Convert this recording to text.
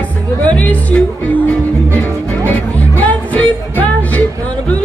Sing a birdie you. When sleep, she kind of blue.